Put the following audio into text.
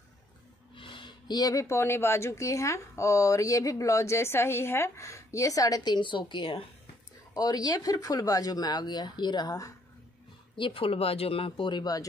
ये भी पौनी बाजू की है और ये भी ब्लाउज जैसा ही है। ये 350 की है। और ये फिर फुल बाजू में आ गया, ये रहा, ये फुल बाजू में, पूरी बाजू।